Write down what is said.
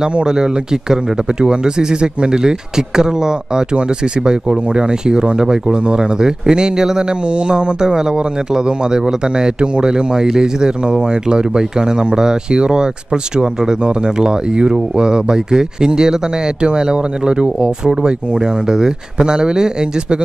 മോഡലുകളിലും kicker ഉണ്ട് കേട്ടോ. അപ്പോൾ 200 cc സെഗ്മെന്റിൽ കിക്കറുള്ള 200 cc ബൈക്കുകളും കൂടിയാണ് ഹീറോന്റെ ബൈക്കുകൾ എന്ന് പറയുന്നത്. ഇനി ഇന്ത്യയിൽ തന്നെ മൂന്നാമത്തെ വില കുറഞ്ഞിട്ടുള്ളതും അതേപോലെ തന്നെ ഏറ്റവും കൂടുതൽ മൈലേജ് തരുന്നതുമായിട്ടുള്ള ഒരു ബൈക്കാണ് നമ്മുടെ ഹീറോ എക്സ്പൾസ് 200 എന്ന് പറഞ്ഞിട്ടുള്ള ഈ ഒരു ബൈക്ക്. ഇന്ത്യയിലെ തന്നെ ഏറ്റവും വില കുറഞ്ഞിട്ടുള്ള ഒരു ഓഫ് റോഡ് ബൈക്കും കൂടിയാണ് ഉള്ളത്. ഇപ്പം നിലവിൽ എഞ്ചിൻ സ്പെക്കും.